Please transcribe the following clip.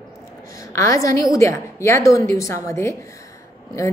आज आणि उद्या या 2 दिवसामध्ये.